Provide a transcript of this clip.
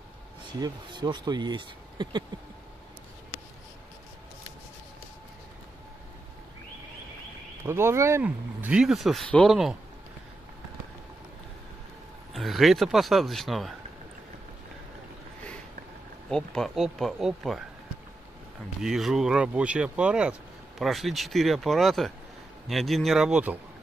Все, что есть. Продолжаем двигаться в сторону гейта посадочного. Опа, опа, опа. Вижу рабочий аппарат. Прошли 4 аппарата, ни один не работал.